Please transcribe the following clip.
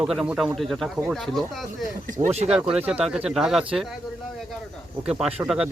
ওখানে মোটামুটি যেটা খবর ছিল, ও স্বীকার করেছে তার কাছে ড্রাগ আছে, ওকে 500 টাকা।